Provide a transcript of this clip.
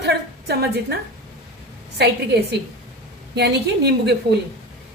1/3 चम्मच जितना citric acid यानी कि नींबू के फूल।